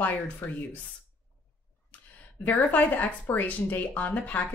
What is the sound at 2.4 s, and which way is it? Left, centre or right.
Speech, left.